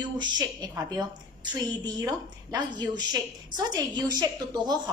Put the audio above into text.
U shape 會看著 3D 咯，然後 U shape，所以這 U shape 拄拄好。